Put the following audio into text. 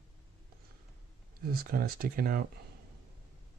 This is kind of sticking out.